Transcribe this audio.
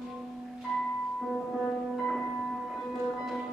(no speech)